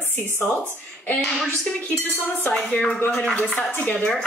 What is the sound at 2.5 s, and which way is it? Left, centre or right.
A woman's voice, centre.